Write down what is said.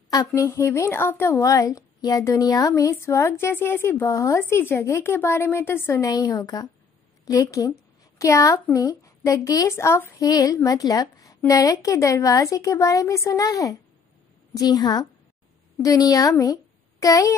आपने haven of the world या दुनिया में स्वर्ग जैसी ऐसी बहुत सी जगह के बारे में तो सुना ही होगा, लेकिन क्या आपने the gates of hell मतलब नरक के दरवाजे के बारे में सुना है? जी हाँ, दुनिया में कई